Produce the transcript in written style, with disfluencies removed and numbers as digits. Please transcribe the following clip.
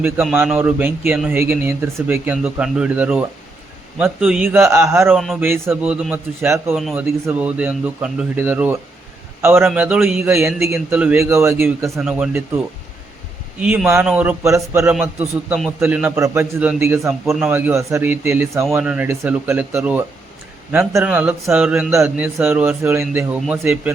ಮಾನವರು ಬೆಂಕಿಯನ್ನು ಹೇಗೆ ನಿಯಂತ್ರಿಸಬೇಕೆಂದು ಕಂಡುಹಿಡಿದರು ಮತ್ತು ಈಗ ಆಹಾರವನ್ನು ಬೇಯಿಸಬಹುದು ಮತ್ತು ಶಾಖವನ್ನು ಒದಗಿಸಬಹುದು ಎಂದು ಕಂಡುಹಿಡಿದರು. ಅವರ ಮೆದುಳು ಈಗ ಎಂದಿಗಿಂತಲೂ ವೇಗವಾಗಿ ವಿಕಸನಗೊಂಡಿತು. ಈ ಮಾನವರು ಪರಸ್ಪರ ಮತ್ತು ಸುತ್ತಮುತ್ತಲಿನ ಪ್ರಪಂಚದೊಂದಿಗೆ ಸಂಪೂರ್ಣವಾಗಿ ಹೊಸ ರೀತಿಯಲ್ಲಿ ಸಂವಹನ ನಡೆಸಲು ಕಲಿತರು. ನಂತರ 40,000ರಿಂದ 15,000 ವರ್ಷಗಳ ಹಿಂದೆ ಹೋಮೋ ಸೇಪಿಯನ್.